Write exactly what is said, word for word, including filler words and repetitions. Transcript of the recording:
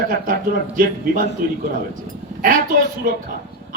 তার জন্য জেট বিমান তৈরি করা হয়েছে, এত সুরক্ষা।